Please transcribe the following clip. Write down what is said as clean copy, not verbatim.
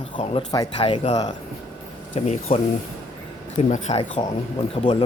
ของรถไฟไทยก็ จะมีคน ขึ้นมาขายของบนขบวนรถ